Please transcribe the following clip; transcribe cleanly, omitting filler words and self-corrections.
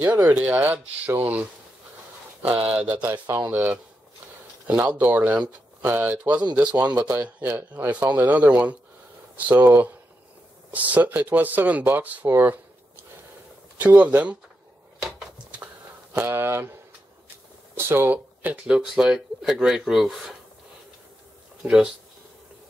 The other day I had shown that I found an outdoor lamp. It wasn't this one, but I found another one. So it was $7 for two of them. So it looks like a great roof. Just